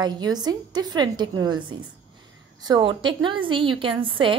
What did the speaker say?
By using different technologies. So technology, you can say.